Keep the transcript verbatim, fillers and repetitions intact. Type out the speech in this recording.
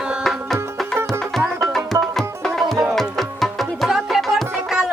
চোখে পড়ছে কালো।